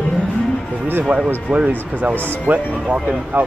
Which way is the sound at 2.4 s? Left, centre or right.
Right.